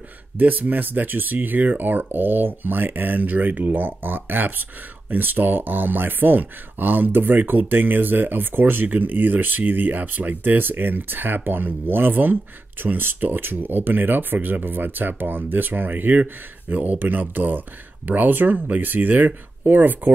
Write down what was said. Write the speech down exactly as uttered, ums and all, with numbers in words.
This mess that you see here are all my Android lo-, uh, apps installed on my phone. Um, the very cool thing is that, of course, you can either see the apps like this and tap on one of them to install, to open it up. For example, if I tap on this one right here, it'll open up the browser like you see there. Or of course,